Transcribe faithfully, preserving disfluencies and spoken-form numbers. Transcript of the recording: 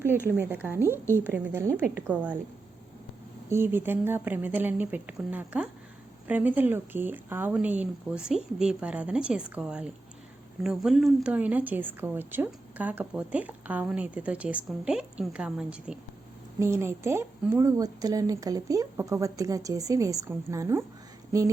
ప్లేట్ల మీద కానీ ఈ ప్రమిదల్ని పెట్టుకోవాలి. ఈ విధంగా ప్రమిదలన్నీ పెట్టుకున్నాక ప్రమిదల్లోకి ఆవు నెయ్యిని పోసి దీపారాధన చేసుకోవాలి. నువ్వుల నూనెతో అయినా చేసుకోవచ్చు, కాకపోతే ఆవు నెయ్యితో చేసుకుంటే ఇంకా మంచిది. నేనైతే మూడు ఒత్తులను కలిపి ఒక ఒత్తిగా చేసి వేసుకుంటున్నాను. నేను.